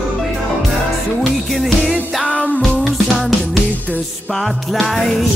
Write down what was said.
So we can hit our moves underneath the spotlight.